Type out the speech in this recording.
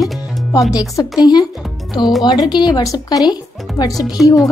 वो आप देख सकते हैं। तो ऑर्डर के लिए व्हाट्सअप करें, व्हाट्सअप ही होगा।